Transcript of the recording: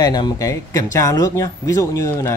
Đây là một cái kiểm tra nước nhá. Ví dụ như là.